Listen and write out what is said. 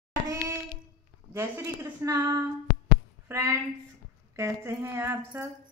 राधे, जय श्री कृष्णा। फ्रेंड्स, कैसे हैं आप सब?